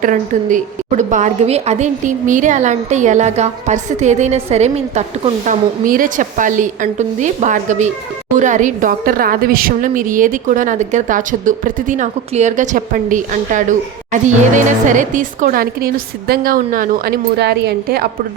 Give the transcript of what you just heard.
అంటుంది. ఇప్పుడు భార్గవి, అదేంటి మీరే అలా అంటే ఎలాగా, పరిస్థితి ఏదైనా సరే మేము తట్టుకుంటాము, మీరే చెప్పాలి అంటుంది భార్గవి. మురారి, డాక్టర్ రాధ విషయంలో మీరు ఏది కూడా నా దగ్గర దాచొద్దు, ప్రతిదీ నాకు క్లియర్గా చెప్పండి అంటాడు. అది ఏదైనా సరే తీసుకోవడానికి నేను సిద్ధంగా ఉన్నాను అని మురారి అంటే అప్పుడు.